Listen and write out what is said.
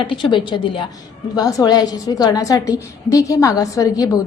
शुभेच्छा दिल्या. विवाह सोहळा यशस्वी करण्यासाठी DK मागासवर्गीय.